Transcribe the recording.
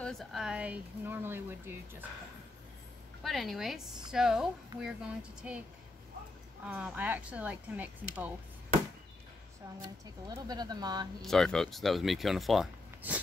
I normally would do just corn. But anyways, so we're going to take, I actually like to mix both. So I'm going to take a little bit of the mahi. Sorry folks, that was me killing a fly.